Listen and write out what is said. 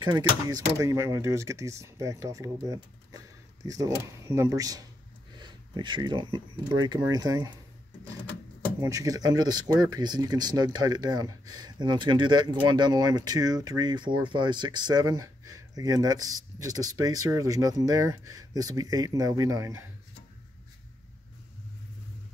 Kind of get these, one thing you might want to do is get these backed off a little bit. These little numbers. Make sure you don't break them or anything. Once you get it under the square piece, then you can snug tight it down. And I'm just going to do that and go on down the line with 2, 3, 4, 5, 6, 7. Again, that's just a spacer. There's nothing there. This will be 8 and that will be 9.